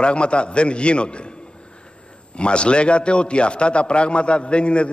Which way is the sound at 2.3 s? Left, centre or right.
Left.